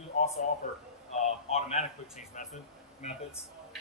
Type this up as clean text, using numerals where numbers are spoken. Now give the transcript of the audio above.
Also offer automatic quick change methods.